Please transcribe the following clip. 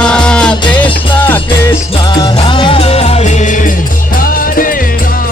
Krishna Krishna, Hare Hare.